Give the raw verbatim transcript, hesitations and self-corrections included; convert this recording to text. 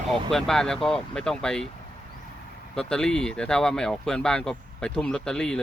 ออกเพื่อนบ้านแล้วก็ไม่ต้องไป ลอตเตอรี่ แต่ถ้าว่าไม่ออกเพื่อนบ้านก็ไปทุ่มลอตเตอรี่เลย